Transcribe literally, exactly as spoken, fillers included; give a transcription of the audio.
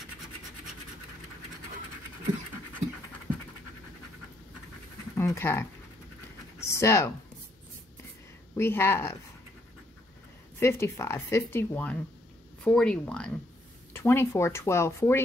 Okay, so we have fifty-five, fifty-one, forty-one, twenty-four, twelve, forty.